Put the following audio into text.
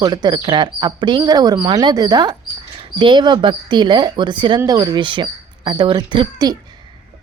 கொடுத்துருக்கிறார் அப்படிங்கிற ஒரு மனது தான் தேவ பக்தியில் ஒரு சிறந்த ஒரு விஷயம். அந்த ஒரு திருப்தி.